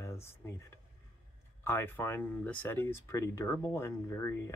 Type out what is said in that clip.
As needed. I find this Eddy is pretty durable and very